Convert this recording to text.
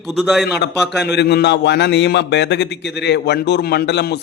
പുതുതായി നടപ്പാക്കാനൊരുങ്ങുന്ന വന നിയമ ഭേദഗതിക്കെതിരെ വണ്ടൂർ മണ്ഡലം.